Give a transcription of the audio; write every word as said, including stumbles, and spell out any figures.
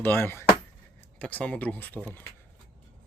Даємо. Так само другу сторону.